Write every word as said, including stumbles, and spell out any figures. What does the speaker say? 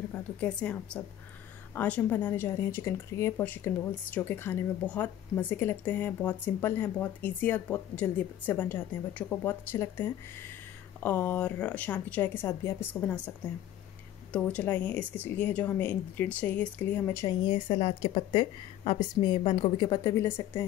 तो कैसे हैं आप सब। आज हम बनाने जा रहे हैं चिकन क्रेप और चिकन रोल्स, जो कि खाने में बहुत मज़े के लगते हैं, बहुत सिंपल हैं, बहुत इजी और बहुत जल्दी से बन जाते हैं, बच्चों को बहुत अच्छे लगते हैं और शाम की चाय के साथ भी आप इसको बना सकते हैं। तो चलाइए, इसके लिए जो हमें इंग्रेडिएंट्स चाहिए, इसके लिए हमें चाहिए सलाद के पत्ते। आप इसमें बंद गोभी के पत्ते भी ले सकते हैं।